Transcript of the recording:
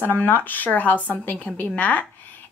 And I'm not sure how something can be matte.